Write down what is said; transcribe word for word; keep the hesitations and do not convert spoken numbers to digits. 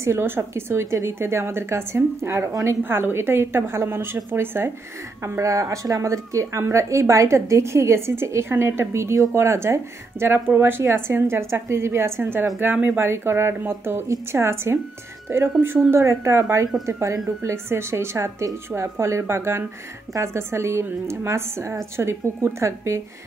ছিল সব কিছু ইত্যাদি ইত্যাদি আমাদের কাছে। আর অনেক ভালো, এটাই একটা ভালো মানুষের পরিচয়। আমরা আসলে আমাদেরকে আমরা এই বাড়িটা দেখিয়ে গেছি যে এখানে একটা ভিডিও করা যায়। যারা প্রবাসী আছেন, যারা চাকরিজীবী আছেন, যারা গ্রামে বাড়ি করার মতো ইচ্ছা আছে, তো এরকম সুন্দর একটা বাড়ি করতে পারেন ডুপ্লেক্সের, সেই সাথে ফলের বাগান, গাছগাছালি, মাছ সরি পুকুর থাকবে।